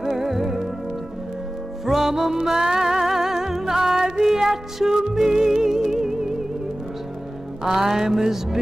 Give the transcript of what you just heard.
From a man I've yet to meet. I'm as